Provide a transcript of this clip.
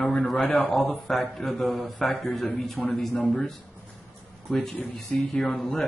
Now we're going to write out all the factors of each one of these numbers, which if you see here on the left,